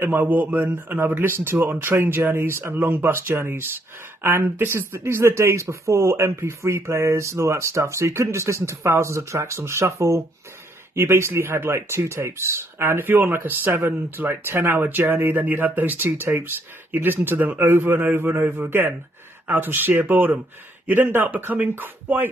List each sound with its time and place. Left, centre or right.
0.0 s a man's voice: right
0.7 s speech: right
11.0 s speech: right
13.0 s speech: right